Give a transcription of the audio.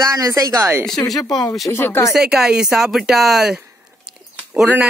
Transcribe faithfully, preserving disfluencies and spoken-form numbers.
தான் விசைக்காய். விசைக்காய் சாப்பிட்டால் உடனே.